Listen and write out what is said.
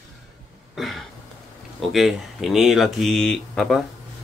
Oke, ini lagi apa?